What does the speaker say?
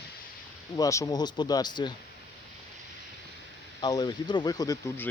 У вашому господарстві. Але гідровиходи тут же.